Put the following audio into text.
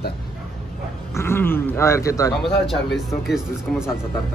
A ver qué tal. Vamos a echarle esto, que esto es como salsa tártara.